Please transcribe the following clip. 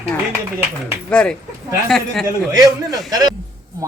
ఏం చెప్పి చెప్పండి. ಬರ್ರಿ. Translate in Telugu. ఏ ఉంది.